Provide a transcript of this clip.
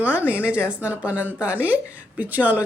నేనే చేస్తున్నాను పని అంతా అని పిచ్చి ఆలోచన.